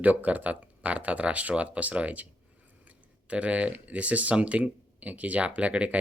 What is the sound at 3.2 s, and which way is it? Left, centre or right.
Speech, right.